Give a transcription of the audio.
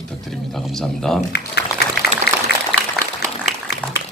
부탁드립니다. 감사합니다.